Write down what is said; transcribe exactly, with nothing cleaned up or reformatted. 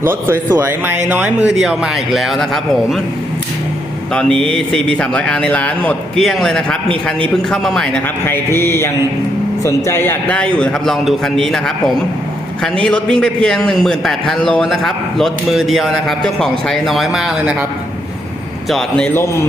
รถสวยๆ ไมล์น้อยมือเดียวมาอีกแล้วนะครับผม ตอนนี้ ซี บี สามร้อย อาร์ ในร้านหมดเกลี้ยงเลยนะครับ มีคันนี้เพิ่งเข้ามาใหม่นะครับ ใครที่ยังสนใจอยากได้อยู่นะครับ ลองดูคันนี้นะครับผม คันนี้รถวิ่งไปเพียง หมื่นแปดพัน โลนะครับ รถมือเดียวนะครับ เจ้าของใช้น้อยมากเลยนะครับ จอดในร่ม